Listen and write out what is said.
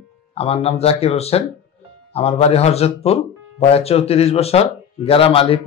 আমার নাম জাকির হোসেন, আমার বাড়ি হযরতপুর, বয়স 34 বছর, গ্রাম আলীপুর।